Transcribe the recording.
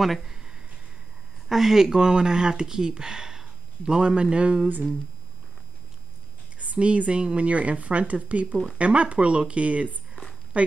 I hate going when I have to keep blowing my nose and sneezing when you're in front of people. And my poor little kids.